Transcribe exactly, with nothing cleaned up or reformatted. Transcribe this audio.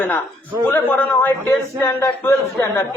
না। স্কুলে পড়ানো হয় ten standard, twelve standard.